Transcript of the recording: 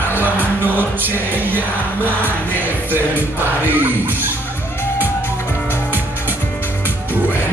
La noche y amanece en París.